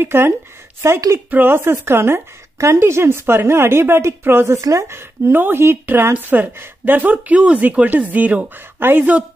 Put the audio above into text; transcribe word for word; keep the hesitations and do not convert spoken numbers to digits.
And cyclic ப்ராசஸ்க்கான conditions பாருங்க. Adiabatic ப்ராசஸ்ல no heat transfer, therefore Q is equal to zero. Iso.